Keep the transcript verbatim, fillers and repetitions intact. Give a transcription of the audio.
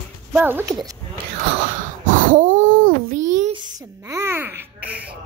Bro, look at this. Holy smack.